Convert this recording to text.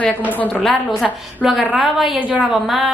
Sabía cómo controlarlo, o sea, lo agarraba y él lloraba más.